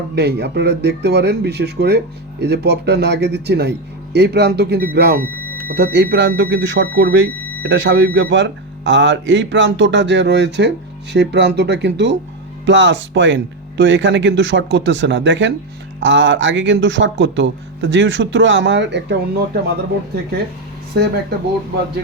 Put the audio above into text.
নেই, আপনারা দেখতে পারেন। বিশেষ করে এই যে পপটা না আগে দিচ্ছি নাই, এই প্রান্ত কিন্তু গ্রাউন্ড, অর্থাৎ এই প্রান্ত কিন্তু শর্ট করবেই, এটা স্বাভাবিক ব্যাপার। আর এই প্রান্তটা যে রয়েছে সেই প্রান্তটা কিন্তু প্লাস পয়েন্ট, তো এখানে কিন্তু শর্ট করতেছে না, দেখেন। আর আগে কিন্তু শর্ট করতো। তো যে সূত্র আমার একটা অন্য একটা মাদারবোর্ড থেকে সেম একটা বোর্ড বা যে